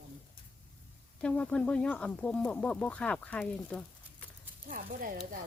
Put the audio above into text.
จังว่าเพิ่นบ่ย่ออำพรมบ่คาบไข่นั่นตัว ค่ะบ่ได้แล้วจ้ะ